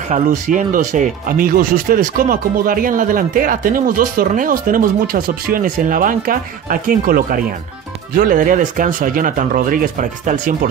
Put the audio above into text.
Luciéndose. Amigos, ¿ustedes cómo acomodarían la delantera? Tenemos dos torneos, tenemos muchas opciones en la banca. ¿A quién colocarían? Yo le daría descanso a Jonathan Rodríguez para que esté al 100%.